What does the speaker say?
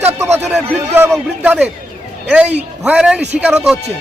75 বছরের বৃদ্ধ এবং বৃদ্ধাদের এই হয়রানির শিকার হতে হচ্ছে।